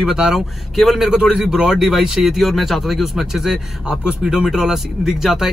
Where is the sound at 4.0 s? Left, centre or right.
Right.